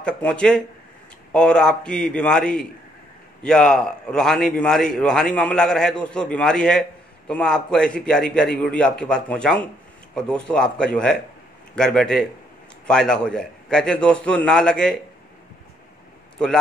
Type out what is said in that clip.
तक पहुँचे और आपकी बीमारी या रूहानी बीमारी, रूहानी मामला अगर है दोस्तों, बीमारी है, तो मैं आपको ऐसी प्यारी प्यारी वीडियो आपके पास पहुँचाऊँ और दोस्तों आपका जो है घर बैठे फ़ायदा हो जाए। कहते हैं दोस्तों, ना लगे तो।